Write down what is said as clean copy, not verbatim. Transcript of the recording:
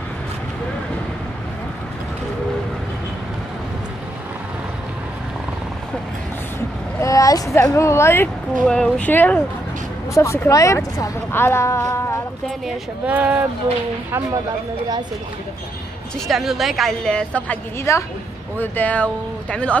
عايز تعملوا like و share و subscribe على تاني يا شباب، ومحمد عبد النبي عايز ما تنسوش تعملوا like على الصفحة الجديدة وتعملوا.